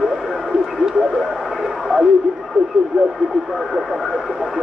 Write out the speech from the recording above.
Ok, bon ben. Allez, dégustation de glace, les copains, 73 41.